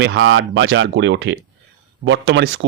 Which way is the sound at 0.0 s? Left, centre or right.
Right.